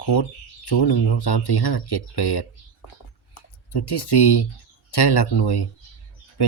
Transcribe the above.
โค้ด 0 1 2 3 4 5 7 8 สูตรที่ 4 ใช้หลักหน่วย